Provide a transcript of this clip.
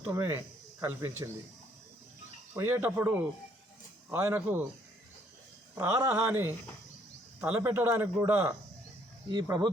ప్రభుత్వమే కల్పించింది. పోయేటప్పుడు ఆయనకు ప్రాణహాని తలపెట్టడానికి కూడా ఈ ప్రభుత్వం.